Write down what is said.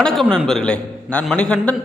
வணக்கம் நண்பர்களே, நான் மணிகண்டன்.